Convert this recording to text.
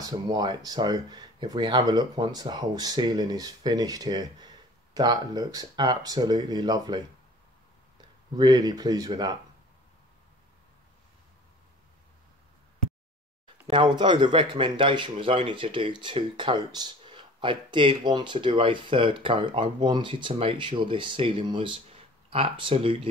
And white. So if we have a look once the whole ceiling is finished here, that looks absolutely lovely. Really pleased with that. Now, although the recommendation was only to do two coats, I did want to do a third coat. I wanted to make sure this ceiling was absolutely